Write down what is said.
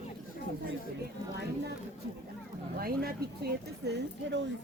와이나 픽추입니다. 와이나 픽추의 뜻은 새로운.